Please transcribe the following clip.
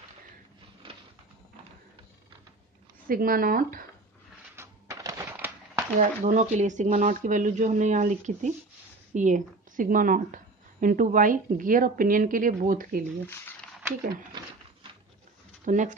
Sigma not या दोनों के लिए सिग्मा not की वैल्यू जो हमने यहाँ लिखी थी ये sigma naught into Y gear और पिनियन के लिए, बोथ के लिए, ठीक है। तो नेक्स्ट।